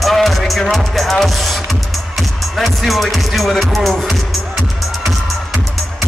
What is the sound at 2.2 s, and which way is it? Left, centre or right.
Speech, centre.